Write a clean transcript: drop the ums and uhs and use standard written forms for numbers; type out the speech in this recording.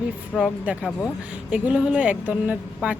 Frock দেখাবো। এগুলো হলো এক ধরনের।